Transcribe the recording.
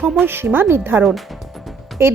সময়সীমা নির্ধারণ। এই।